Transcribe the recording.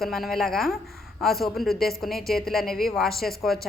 మనం ఇలాగా ఆ సోపుని రుద్దేసుకుని చేతులు అనేవి వాష్ చేసుకోవచ్చు.